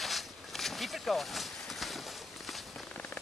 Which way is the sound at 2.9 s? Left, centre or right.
Left.